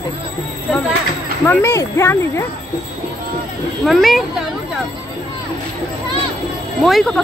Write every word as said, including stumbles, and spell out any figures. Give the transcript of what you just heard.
Mummy mummy ध्यान दीजिए। Mummy मोई को।